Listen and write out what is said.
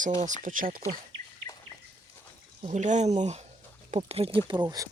Спочатку гуляємо по Придніпровську.